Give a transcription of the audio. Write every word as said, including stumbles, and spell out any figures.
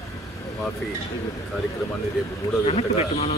మాఫీ కార్యక్రమాన్ని రేపు మూడో విడతగా.